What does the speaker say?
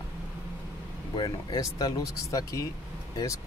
Bueno, esta luz que está aquí es